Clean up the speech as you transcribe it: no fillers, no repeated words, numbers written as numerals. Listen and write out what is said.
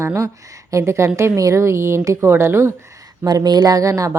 ఎందుకంటే మీరు ఈ ఇంటి కోడలు, మరి మీలాగా నా.